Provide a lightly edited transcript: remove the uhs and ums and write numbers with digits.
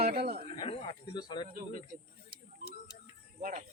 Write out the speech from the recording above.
8 kilo 8.5 kilo.